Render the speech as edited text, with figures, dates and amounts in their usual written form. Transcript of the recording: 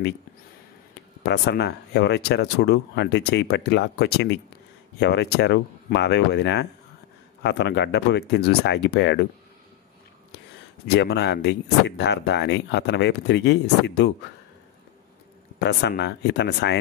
ప్రసన్న, ఎవరొచ్చారో చూడు అంటూ చేయి పట్టి లాక్కొచ్చింది. ఎవరొచ్చారు? మాధవి వదిన. అతను గడ్డపు వ్యక్తిని చూసి ఆగిపోయాడు. జమున అంది సిద్ధార్థ అని. అతని వైపు తిరిగి, సిద్ధు, ప్రసన్న, ఇతని సాయం.